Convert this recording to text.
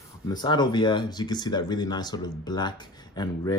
On the side over here, as you can see, that really nice sort of black and red.